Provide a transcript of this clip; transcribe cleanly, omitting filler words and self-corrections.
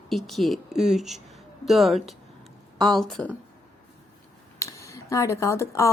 2, 3, 4, 6. Nerede kaldık?